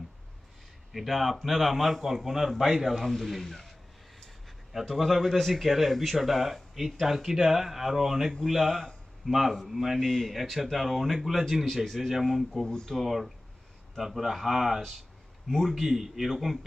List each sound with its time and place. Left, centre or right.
0.9 s a man's voice: centre
4.7 s a man's voice: centre
8.6 s speech: centre
9.2 s a man's voice: centre
10.0 s speech: centre
10.3 s a man's voice: centre
12.6 s speech: centre
13.0 s a man's voice: centre